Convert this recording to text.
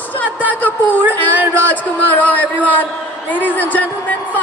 Shraddha Kapoor and Rajkummar Rao, everyone. Ladies and gentlemen.